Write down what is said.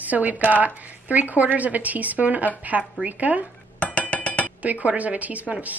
So we've got 3/4 of a teaspoon of paprika, 3/4 of a teaspoon of